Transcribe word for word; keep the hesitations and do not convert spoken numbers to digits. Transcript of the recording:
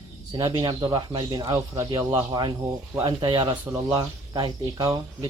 Sinabi ni Abdurrahman bin Auf radiyallahu anhu, "Wa anta ya Rasulullah, kahit ikaw?"